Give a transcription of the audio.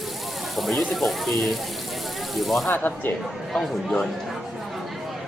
ผมอายุ 16 ปี อยู่ม.5/7 ห้องหุ่นยนต์